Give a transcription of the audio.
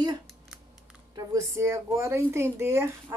Para você agora entender.